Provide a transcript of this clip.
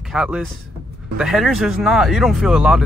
Catless. The headers is not, you don't feel a lot of